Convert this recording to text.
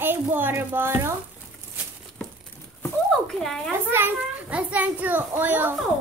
A water bottle. Oh, can I have that? Essential oil.